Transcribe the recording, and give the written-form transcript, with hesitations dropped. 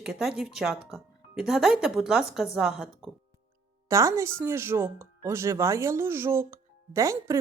Та дівчатка, відгадайте, будь ласка, загадку. Тане сніжок, оживає лужок, день.